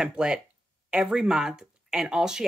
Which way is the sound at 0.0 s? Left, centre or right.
Centre.